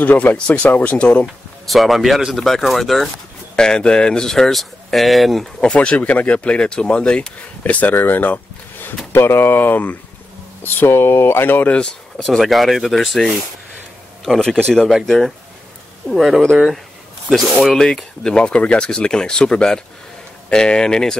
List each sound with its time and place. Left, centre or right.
0.0 s speech: left
1.7 s speech: centre
3.5 s speech: centre
4.3 s speech: centre
5.6 s speech: left
7.6 s speech: left
7.9 s speech: left
9.1 s speech: left
12.2 s speech: centre
17.7 s speech: centre